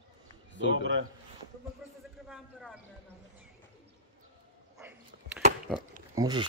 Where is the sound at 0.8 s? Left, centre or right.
Right.